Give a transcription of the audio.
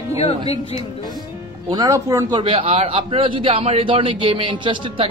You have a big dream, dude. ওনারা পূরণ করবে। আর আপনারা যদি আমার এই ধরনের গেমে ইন্টারেস্টেড থাকেন।